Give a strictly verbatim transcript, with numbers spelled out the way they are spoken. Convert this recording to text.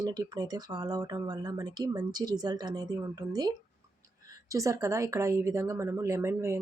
చిన్న టిప్ని అయితే ఫాలో అవటం వల్ల మనకి మంచి రిజల్ట్ అనేది ఉంటుంది. చూసారు కదా, ఇక్కడ ఈ విధంగా మనము లెమన్.